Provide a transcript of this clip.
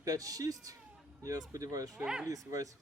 5-6. Я сподіваюся, що я вліз весь.